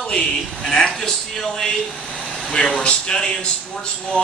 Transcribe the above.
An active CLE, where we're studying sports law.